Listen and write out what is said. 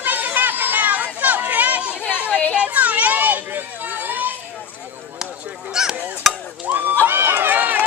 Make it happen now. Let's go, kid. You can do it, kid. Come on, 8.